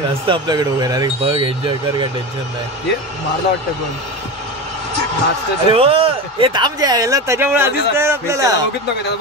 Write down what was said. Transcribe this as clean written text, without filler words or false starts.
असतं आपल्याकडे वगैरे. अरे बघ, एन्जॉय कर, काय टेन्शन नाही. ये मारला वाटतं कोण. अरे हो, ए थांब, जे याला त्याच्यामुळे आधीच कळेल आपल्याला. बघितलं का त्याला?